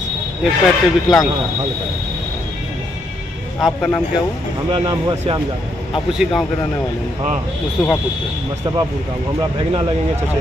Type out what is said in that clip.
एक पैर से विकलांग था। हल्का। आपका नाम क्या हुआ? हमारा नाम हुआ श्याम यादव। आप उसी गांव के रहने वाले हैं? हाँ। मुस्तफापुर से। मुस्तफापुर का। हमारा भगना लगेंगे।